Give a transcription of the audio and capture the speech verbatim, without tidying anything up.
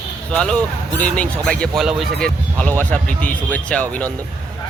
তো hello, good evening সবাইকে, পয়লা বৈশাখের ভালোবাসা, প্রীতি, শুভেচ্ছা, অভিনন্দন।